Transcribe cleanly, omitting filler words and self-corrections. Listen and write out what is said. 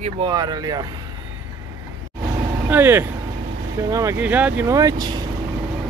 E bora ali, ó. Aí, chegamos aqui já de noite.